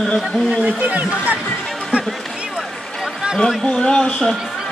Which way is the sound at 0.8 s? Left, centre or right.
Right.